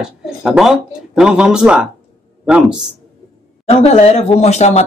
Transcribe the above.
Tá bom? Então vamos lá. Vamos. Então, galera, vou mostrar uma